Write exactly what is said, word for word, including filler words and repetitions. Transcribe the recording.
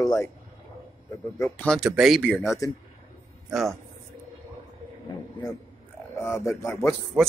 Like go, go punt a baby or nothing. Uh, you know, uh, but like, what's what's